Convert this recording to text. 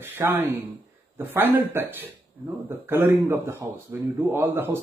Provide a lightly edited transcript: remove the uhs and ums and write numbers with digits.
Shine, the final touch, the coloring of the house. When you do all the house